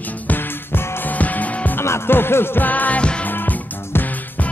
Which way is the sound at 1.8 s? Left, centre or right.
Left.